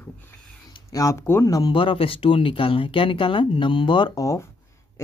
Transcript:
आपको number of stone निकालना है। क्या निकालना है? Number of.